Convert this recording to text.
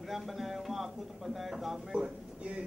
Programme बनाया हुआ, आपको तो पता है गवर्नमेंट ये।